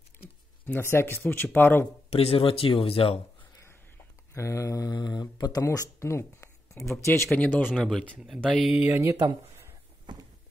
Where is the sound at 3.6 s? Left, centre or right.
Left.